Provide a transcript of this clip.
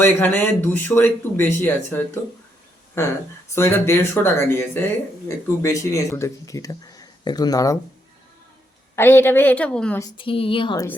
এখানে 200-র একটু বেশি আছে হয়তো। হ্যাঁ, সো এটা 150 টাকা নিয়েছে, একটু বেশি নিয়েছে। দেখি ঘিটা একটু নাড়াও। আরে এটা ইয়ে হয়।